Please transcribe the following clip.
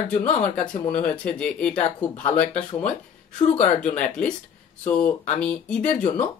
জন্য আমার কাছে মনে হয়েছে যে এটা খুব ভালো একটা সময় শুরু করার জন্য at least. So আমি ঈদের জন্য।